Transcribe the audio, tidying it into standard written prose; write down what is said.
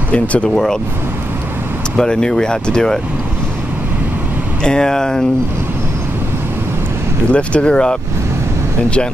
into the world. But I knew we had to do it. And we lifted her up and gently.